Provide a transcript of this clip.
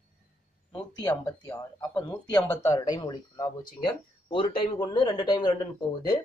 156. அப்போ 156 டைம் ஒலிக்கும். ஞாபகம் வச்சுங்க. ஒரு டைமுக்கு 1, ரெண்டு டைம் 2ன்னு போகுது.